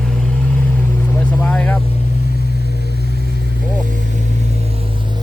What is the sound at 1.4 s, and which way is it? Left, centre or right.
Vehicle, left.